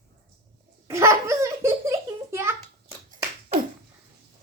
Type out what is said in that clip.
Karpuzu bildin ya.